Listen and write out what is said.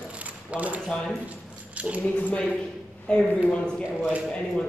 One at a time, but we need to make everyone to get a word for anyone.